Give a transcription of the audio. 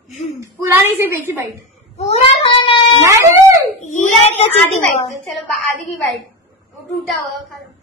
पूरा नहीं, सिर्फ एक ही बाइट। पूरा खाना है। नहीं, ये तो आधी बाइट। तो चलो आधी भी बाइट, वो टूटा हुआ खा लो।